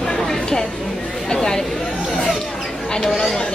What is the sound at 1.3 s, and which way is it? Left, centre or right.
Chatter, centre.